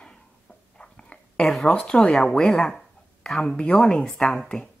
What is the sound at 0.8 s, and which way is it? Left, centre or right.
Dog, centre.